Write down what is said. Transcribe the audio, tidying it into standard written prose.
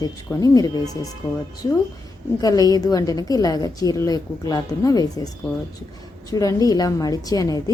తెచ్చుకొని మీరు వేసేసుకోవచ్చు. ఇంకా లేదు అంటే కనుక ఇలాగ చీరలో ఎక్కువ క్లాత్ ఉన్నా వేసేసుకోవచ్చు. చూడండి, ఇలా మడిచి అనేది.